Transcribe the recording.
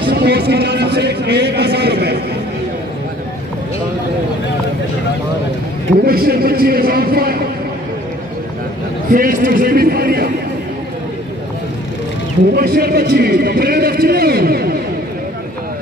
Sports की जानिब से 1000 रुपए। मुबशर बच्ची is on fire. Face to Zebi Faria. Mubashir Bachi, the player of today.